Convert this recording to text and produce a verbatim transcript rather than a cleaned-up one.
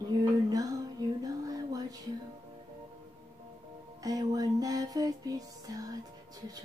You know, you know I want you. I will never be sad to.